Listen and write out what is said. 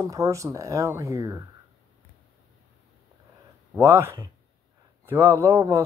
Person out here? Why do I lower my